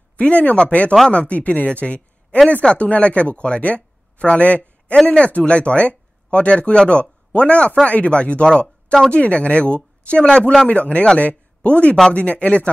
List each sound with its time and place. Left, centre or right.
0.2 s a man's voice: left